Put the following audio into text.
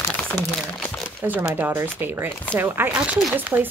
Cups in here. Those are my daughter's favorite. So I actually just placed